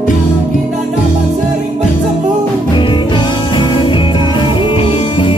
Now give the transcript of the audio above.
Kita dapat sering bertemu. Aku tahu.